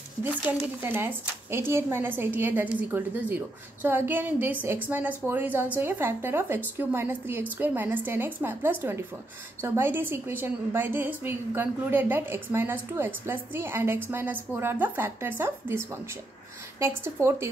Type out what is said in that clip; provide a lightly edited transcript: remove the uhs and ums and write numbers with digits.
This can be written as 88 minus 88, that is equal to the 0. So again in this x minus 4 is also a factor of x cube minus 3x square minus 10x plus 24. So by this equation, by this we concluded that x minus 2, x plus 3 and x minus 4 are the factors of this function. Next, fourth.